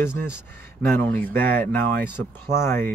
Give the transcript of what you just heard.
Business. Not only that, now I supply.